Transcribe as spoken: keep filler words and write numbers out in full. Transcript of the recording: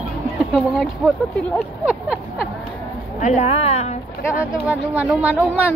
Mga giboto sila. Ala. Uman, uman, uman, uman.